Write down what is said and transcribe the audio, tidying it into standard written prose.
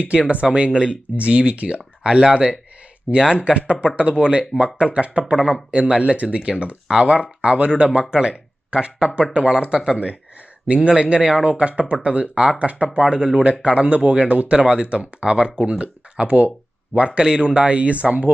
ജീവിക്കേണ്ട സമയങ്ങളിൽ ജീവിക്കുക. അല്ലാതെ ഞാൻ കഷ്ടപ്പെട്ടതുപോലെ മക്കൾ കഷ്ടപ്പെടണം എന്നല്ല ചിന്തിക്കേണ്ടത്. അവർ അവരുടെ മക്കളെ കഷ്ടപ്പെട്ട് വളർത്തട്ടെന്നേ. നിങ്ങളെങ്ങനെയാണോ കഷ്ടപ്പെട്ടത് ആ കഷ്ടപ്പാടുകളിലൂടെ കടന്നു പോകേണ്ട ഉത്തരവാദിത്തം അവർക്കുണ്ട്. അപ്പോൾ വർക്കലയിലുണ്ടായ ഈ സംഭവം.